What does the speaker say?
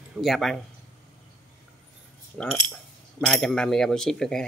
Da băng. Đó, 330g bao ship cho cái này.